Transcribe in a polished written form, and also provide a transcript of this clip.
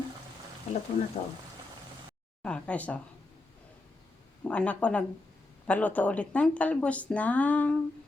Paluto na to. Ah, guys, oh. Yung anak ko nagpaluto ulit ng talbos ng